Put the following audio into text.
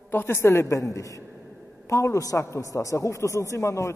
Dort ist er lebendig. Paulus sagt uns das, er ruft es uns immer neu.